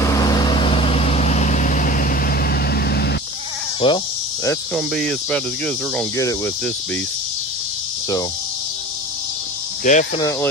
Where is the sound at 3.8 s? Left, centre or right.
Centre.